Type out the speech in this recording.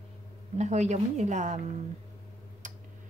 Nó hơi giống như là.